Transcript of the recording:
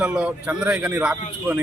చంద్రయ్య గాని రాపించుకొని.